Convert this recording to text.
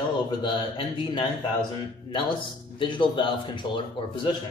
Over the NV9000 Neles digital valve controller or positioner.